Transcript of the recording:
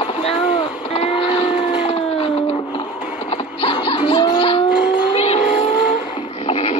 No, ow. Whoa.